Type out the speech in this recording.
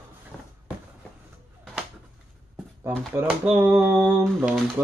Bum, ba-dum, bum, bum,